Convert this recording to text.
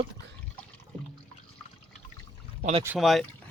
অনেক সময়।